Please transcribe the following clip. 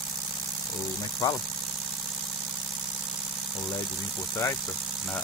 Como é que fala? O LEDzinho por trás,